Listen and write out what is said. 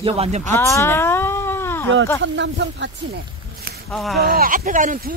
여 완전 밭이네. 여 천남성 밭이네. 아. 저 앞에 가는 두.